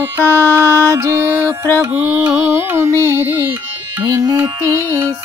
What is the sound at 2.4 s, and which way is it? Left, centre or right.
Music, right.